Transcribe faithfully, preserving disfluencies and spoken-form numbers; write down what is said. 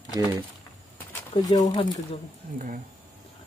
Oke. Kejauhan, kejauhan. Enggak.